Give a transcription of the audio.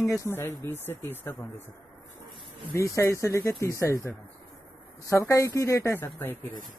इसमें साइज 20 से 30 तक होंगे सर। 20 साइज से लेके 30 साइज तक। सबका एक ही रेट है? सबका एक ही रेट है।